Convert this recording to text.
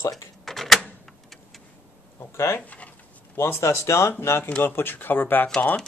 Click. Okay. Once that's done, now you can go and put your cover back on.